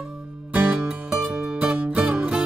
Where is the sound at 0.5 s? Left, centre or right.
Right.